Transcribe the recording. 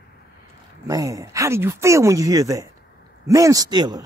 Man, how do you feel when you hear that? Men stealers.